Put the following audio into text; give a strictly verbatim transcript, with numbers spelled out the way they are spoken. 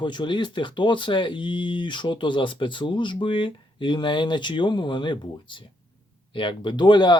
Хочу лізти, хто це і що то за спецслужби, і на, і на чийому вони боці. Якби доля.